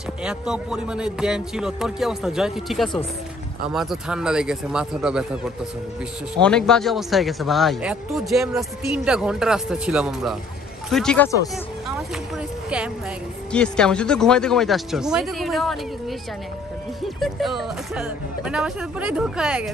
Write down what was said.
এত পরিমাণে জ্যাম ছিল। তোর কি অবস্থা জয়, তুই ঠিক আছোস? আমার তো ঠান্ডা লেগেছে, মাথাটা ব্যথা করতেছে, বিশ্বাস অনেক বাজে অবস্থা হয়ে গেছে ভাই। এত জ্যাম রাস্তা, 3টা ঘন্টা রাস্তা ছিলাম আমরা। তুই ঠিক আছোস? আমার সাথে পুরো স্ক্যাম হয়ে গেছে। কি স্ক্যাম হয়েছে? তুই ঘুমাইতে ঘুমাইতে আসছস? ঘুমাইতে ঘুমাইতে অনেক ইংলিশ জানে এখন। ও আচ্ছা, মানে আমার সাথে পুরো ধোঁকা হয়ে গেছে।